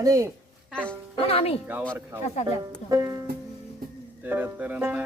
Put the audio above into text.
হ্যাঁ, আমি গাওয়ার খাও। আচ্ছা। তেরে তেরে।